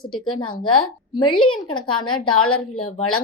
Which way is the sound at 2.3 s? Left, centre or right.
Left.